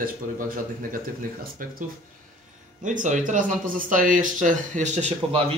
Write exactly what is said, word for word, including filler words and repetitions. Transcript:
Po rybach żadnych negatywnych aspektów. No i co? I teraz nam pozostaje jeszcze, jeszcze się pobawić.